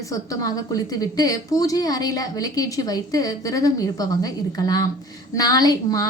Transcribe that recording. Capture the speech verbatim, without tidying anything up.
சுத்தமாக குளித்து விட்டு பூஜை அறையில விளக்கேற்றி வைத்து விரதம் இருப்பவங்க இருக்கலாம். நாளை மா.